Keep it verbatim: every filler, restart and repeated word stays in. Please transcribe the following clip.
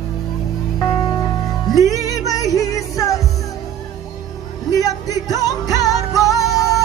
Liewe Jesus, neem die donker.